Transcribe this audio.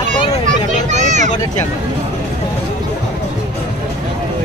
କବରରେ ଠିଆ କର।